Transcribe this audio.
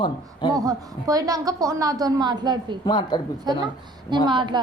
మోహన్ పోయినాక ఫోన్ నాతో మాట్లాడిపి. మాట్లాడిపిస్తాను. నేను మాట్లాడు.